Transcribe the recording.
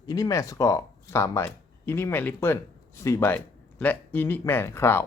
Enigman Scroll 3ใบ Enigman Ripple 4ใบ และ Enigman Cloud.